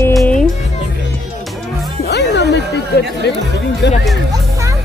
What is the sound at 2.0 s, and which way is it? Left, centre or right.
Music, left.